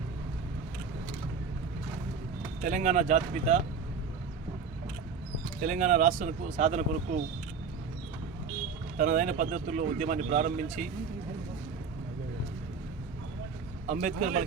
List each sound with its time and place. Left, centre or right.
2.6 s speech: right
5.6 s speech: right
9.0 s speech: right
13.8 s speech: centre